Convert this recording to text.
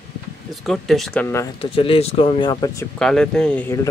इसको टेस्ट करना है। तो चलिए इसको हम यहाँ पर चिपका लेते हैं। ये हिल।